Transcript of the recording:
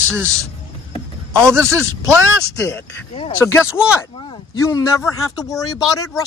This is plastic. Yes. So guess what? What? You'll never have to worry about it.